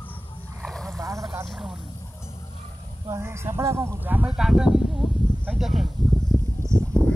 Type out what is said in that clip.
ବାହାଘର କାଟିକି ହଉନି ତ ସେଭଳିଆ କ'ଣ କହୁଛୁ? ଆମେ ଟାଟା ନେଇଯିବୁ, ଭାଇ ଦେଖେ।